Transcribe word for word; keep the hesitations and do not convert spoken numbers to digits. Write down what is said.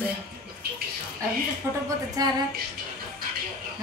अभी तो फोटो बहुत अच्छा आ रहा है।